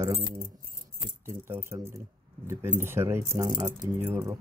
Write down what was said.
Parang 15,000 din. Depende sa rate ng ating euro.